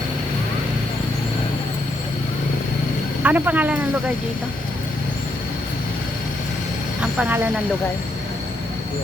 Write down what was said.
Ano pangalan ng lugar dito? Ang pangalan ng lugar?